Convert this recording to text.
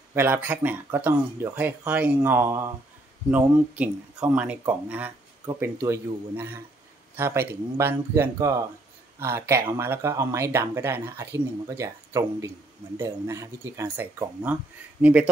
เวลาแพ็คเนี่ยก็ต้องเดี๋ยวค่อยๆงอโน้มกิ่งเข้ามาในกล่องนะฮะก็เป็นตัว U นะฮะ ถ้าไปถึงบ้านเพื่อนก็ แกะออกมาแล้วก็เอาไม้ดำก็ได้นะอาทิตย์หนึ่งมันก็จะตรงดิ่งเหมือนเดิมนะฮะวิธีการใส่กล่องเนาะนี่เป็น